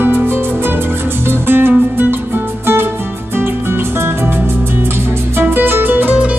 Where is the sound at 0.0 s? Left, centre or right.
Right.